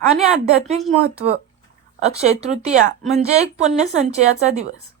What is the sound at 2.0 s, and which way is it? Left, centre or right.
Speech, right.